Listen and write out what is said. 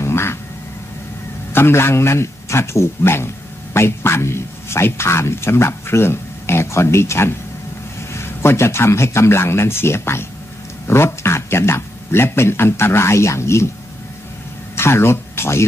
มาก กำลังนั้นถ้าถูกแบ่งไปปั่นสายพานสำหรับเครื่อง air condition ก็จะทำให้กำลังนั้นเสียไป รถอาจจะดับและเป็นอันตรายอย่างยิ่ง ถ้ารถถอย